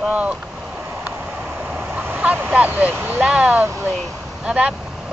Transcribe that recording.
Well, how does that look? Lovely. Now that